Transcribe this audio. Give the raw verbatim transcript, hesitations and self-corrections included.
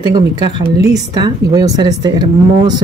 Tengo mi caja lista y voy a usar este hermoso.